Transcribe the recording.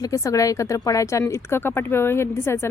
की सगळ्या एकत्र पडायच्या आणि इतकं कपाट हे दिसायचं.